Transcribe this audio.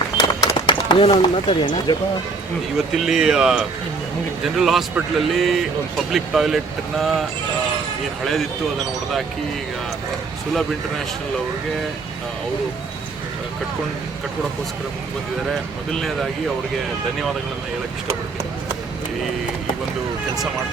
ನೀವು ನಾನು ಮಾತಾಡಿ ಅಣ್ಣ. ಇವತ್ತಿಲ್ಲಿ ಜನರಲ್ ಹಾಸ್ಪಿಟ್ಲಲ್ಲಿ ಒಂದು ಪಬ್ಲಿಕ್ ಟಾಯ್ಲೆಟ್ನ ಏನು ಹಳೇದಿತ್ತು, ಅದನ್ನು ಹೊಡೆದಾಕಿ ಈಗ ಸುಲಭ್ ಇಂಟರ್ನ್ಯಾಷನಲ್ ಅವ್ರಿಗೆ ಅವರು ಕಟ್ಕೊಡೋಕ್ಕೋಸ್ಕರ ಮುಂದೆ ಬಂದಿದ್ದಾರೆ. ಮೊದಲನೇದಾಗಿ ಅವ್ರಿಗೆ ಧನ್ಯವಾದಗಳನ್ನು ಹೇಳಕ್ಕೆ ಇಷ್ಟಪಡ್ತೀನಿ. ಈ ಒಂದು ಕೆಲಸ ಮಾಡ್ತಾ.